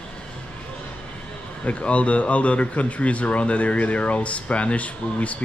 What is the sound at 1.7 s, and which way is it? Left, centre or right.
Speech, left.